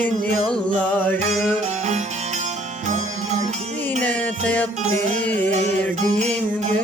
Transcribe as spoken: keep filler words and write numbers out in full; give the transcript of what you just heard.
Yolları. Yine teptirdiğim.